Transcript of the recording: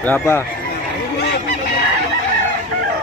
Wala pa.